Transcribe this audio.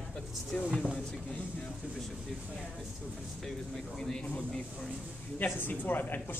But still, you know, it's a game. After bishop d5, I still can stay with my queen a4, b4. Yeah, because c4, I push.